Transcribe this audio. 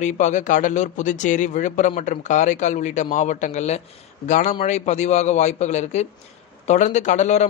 குறிப்பாக கடலூர், புதுச்சேரி, விழுப்புரம் மற்றும் காரைக்கால் உள்ளிட்ட மாவட்டங்களில் கனமழை பதிவாக வாய்ப்புகள் இருக்குது. தொடர்ந்து கடலோர